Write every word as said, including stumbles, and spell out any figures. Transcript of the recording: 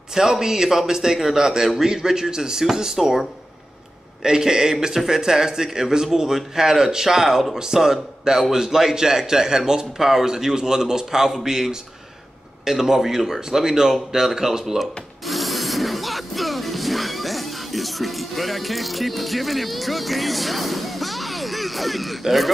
Tell me if I'm mistaken or not that Reed Richards and Susan Storm, A K A Mister Fantastic, Invisible Woman, had a child or son that was like Jack. Jack had multiple powers, and he was one of the most powerful beings in the Marvel Universe. Let me know down in the comments below. What the? That is freaky. But I can't keep giving him cookies. How? There it goes.